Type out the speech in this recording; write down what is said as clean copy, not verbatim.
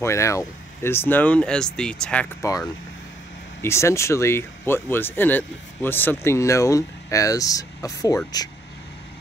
Point out is known as the Tack Barn. Essentially, what was in it was something known as a forge.